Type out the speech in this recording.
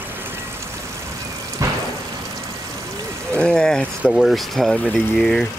It's the worst time of the year.